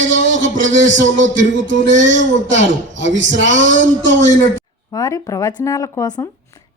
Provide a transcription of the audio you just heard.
ఏదో ఒక ప్రదేశంలో తిరుగుతూనే ఉంటారు. అవిశ్రాంతమైన వారి ప్రవచనాల కోసం.